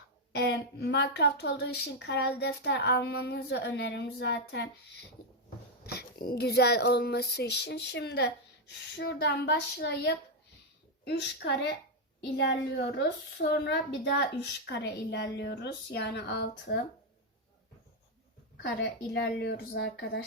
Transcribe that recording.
Minecraft olduğu için karalı defter almanızı öneririm zaten, güzel olması için. Şimdi şuradan başlayıp 3 kare ilerliyoruz. Sonra bir daha 3 kare ilerliyoruz. Yani 6 kare ilerliyoruz arkadaşlar.